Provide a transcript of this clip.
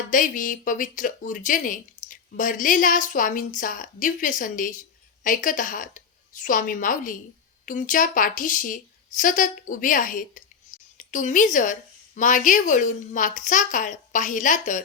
दैवी पवित्र ऊर्जेने भरलेला स्वामींचा दिव्य संदेश ऐकत आहात. स्वामी माऊली तुमच्या पाठीशी सतत उभे आहेत. तुम्ही जर मागे वळून मागचा काळ पाहिला तर.